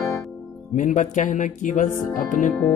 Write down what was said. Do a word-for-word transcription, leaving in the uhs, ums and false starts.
Main बात क्या है ना कि बस अपने को।